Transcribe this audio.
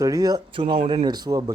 ಸ್ಥಳೀಯ ಚುನಾವಣೆ ನಡೆಸುವ ಬಗ್ಗೆ.